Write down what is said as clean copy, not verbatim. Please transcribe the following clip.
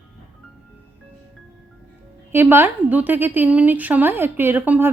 এবার 2 থেকে 3 মিনিট সময় একটু এরকমভাবে।